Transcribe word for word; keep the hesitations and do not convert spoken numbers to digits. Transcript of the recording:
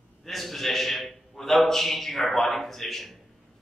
This position without changing our body position.